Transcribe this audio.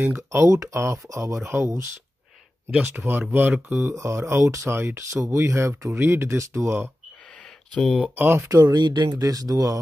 Out of our house just for work or outside, so we have to read this dua. So after reading this dua,